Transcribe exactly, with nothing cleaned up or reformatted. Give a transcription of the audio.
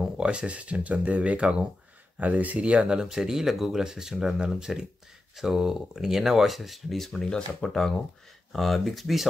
Voice assistants வந்து wake ஆகும். அது சிரியாக இருந்தாலும் சரி, இல்லை கூகுள் அசிஸ்டண்ட்டாக இருந்தாலும் சரி. ஸோ நீங்கள் என்ன voice assistant use பண்ணுறீங்களோ சப்போர்ட் ஆகும். பிக்ஸ்பி.